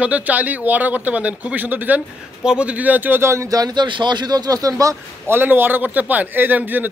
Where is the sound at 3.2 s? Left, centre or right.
Right.